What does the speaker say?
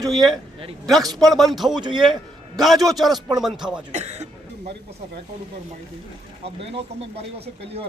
જોઈએ, ડ્રગ્સ પણ બંધ થવું જોઈએ, ગાંજો ચરસ પણ બંધ થવા જોઈએ. મારી પાસે રેકોર્ડ ઉપર માહિતી છે. આ બહેનો તમે મારી પાસે પહેલી વાર.